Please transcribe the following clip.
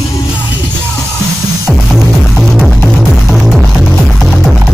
(no speech)